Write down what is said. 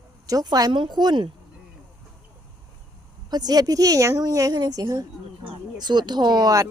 จกฝ้ายมงคล เพิ่นสิเฮ็ดพิธีหยังฮึแม่ใหญ่ ฮึจั่งซี้ฮึ สูตรถอด